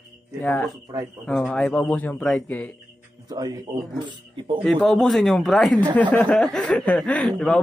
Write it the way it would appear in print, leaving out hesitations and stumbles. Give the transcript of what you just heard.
Yeah. Ipaubos pride. Oh, ay paubos yung pride kay So, ay, ipaubos. Ipaubos. Ipaubos yung pride.